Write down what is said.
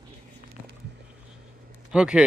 Okay,